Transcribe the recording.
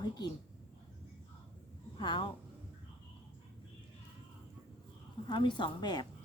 ให้กิน มะพร้าว มะพร้าวมีสองแบบ